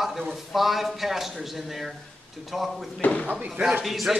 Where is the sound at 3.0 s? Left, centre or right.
Left.